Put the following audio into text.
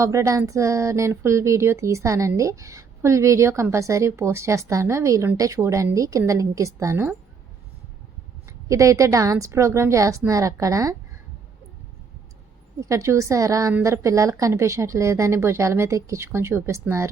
Cobra dance నేను full video తీసానండి. Full video compulsory post చేస్తాను, వీలుంటే చూడండి, కింద లింక్ ఇస్తాను. ఇదైతే డాన్స్ ప్రోగ్రామ్ చేస్తున్నారు అక్కడ. ఇక్కడ చూసారా, అందరు పిల్లలకు కనిపించట్లేదని భుజాల మీద ఎక్కించుకొని చూపిస్తున్నారు.